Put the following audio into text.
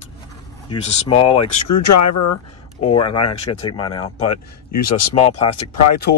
Use a small like screwdriver, or I'm not actually gonna take mine out, but use a small plastic pry tool.